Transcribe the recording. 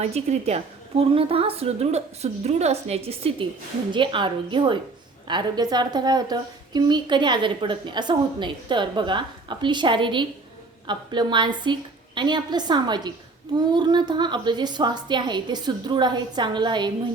सामाजिकरित्या पूर्णतः सुदृढ असण्याची स्थिती म्हणजे आरोग्य होय. आरोग्याचा अर्थ काय होतं की मी कधी आजारी पडत नाही असं होत नाही. तर बघा, आपली शारीरिक, आपलं मानसिक आणि आपलं सामाजिक पूर्णतः आपलं जे स्वास्थ्य आहे ते सुदृढ आहे, चांगलं आहे.